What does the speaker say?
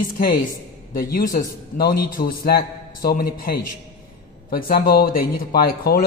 This case, the users no need to select so many pages. For example, they need to buy a cola.